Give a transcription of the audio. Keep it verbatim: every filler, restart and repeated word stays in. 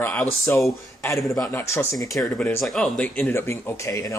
I was so adamant about not trusting a character, but it was like, oh, they ended up being okay, and